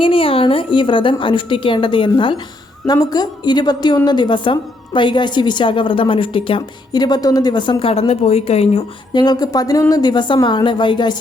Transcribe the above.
എങ്ങനെയാണ് ഈ വ്രതം അനുഷ്ഠിക്കേണ്ടത് എന്നാൽ, നമുക്ക് 21 ദിവസം വൈകാശി വിശാഖ വ്രതം അനുഷ്ഠിക്കാം. 21 ദിവസം കടന്നു പോയി കഴിഞ്ഞു. ഞങ്ങൾക്ക് 11 ദിവസമാണ് വൈകാശി